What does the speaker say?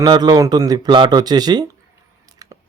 కార్నర్లో ఉంటుంది ప్లాట్ వచ్చేసి.